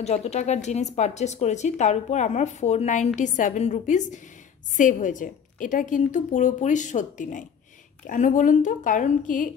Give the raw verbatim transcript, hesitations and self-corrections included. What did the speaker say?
যত টাকার জিনিস পারচেস করেছি তার উপর আমার four ninety seven rupees save হয়েছে। এটা কিন্তু পুরোপুরি সত্যি নয়। কেন বলুন তো? কারণ কি?